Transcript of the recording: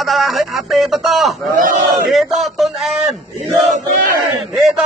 Dalam hati, betul? Hidup Tun M. Hidup Tun M. Hidup.